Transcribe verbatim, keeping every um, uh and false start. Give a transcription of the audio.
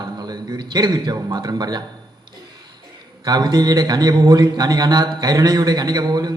എന്നുള്ളതിന്റെ ഒരു ചെറു നിക്ഷേപം മാത്രം പറയാം. കവിതയുടെ കണിക പോലും കണി കാണാ, കരുണയുടെ കണിക പോലും.